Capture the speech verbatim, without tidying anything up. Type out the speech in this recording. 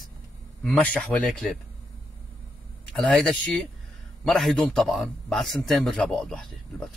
مشى حواليه كلاب. هلا هيدا الشيء ما راح يدوم طبعا، بعد سنتين برجع بقعد وحدي بالبترون.